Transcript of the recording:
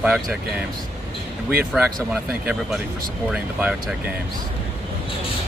Biotech Games. And we at FRAXA want to thank everybody for supporting the Biotech Games.